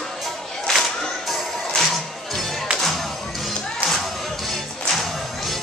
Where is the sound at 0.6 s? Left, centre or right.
Centre.